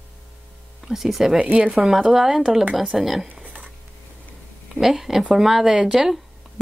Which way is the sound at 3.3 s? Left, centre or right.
Right.